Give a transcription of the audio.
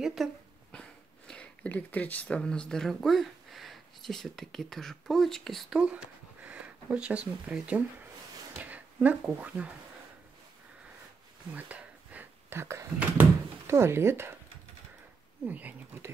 Это электричество у нас дорогое. Здесь вот такие тоже полочки, стол. Вот сейчас мы пройдем на кухню. Вот. Так, туалет. Ну, я не буду.